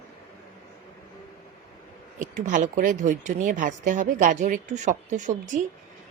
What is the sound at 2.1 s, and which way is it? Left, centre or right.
Speech, right.